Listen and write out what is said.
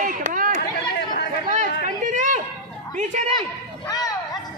Continue, पीछे नहीं।